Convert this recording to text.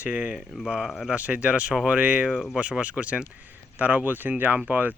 বা রাজশাহীর যারা শহরে বসবাস করছেন তারাও বলছেন যে আম পাওয়া।